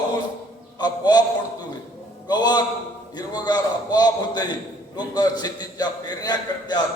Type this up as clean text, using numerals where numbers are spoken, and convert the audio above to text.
पाऊस आपोआप पडतोय, गवत हिरवगार आपोआप होतंय, लोक शेतीच्या पेरण्या करतात.